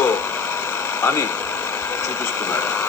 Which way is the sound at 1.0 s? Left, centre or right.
Left.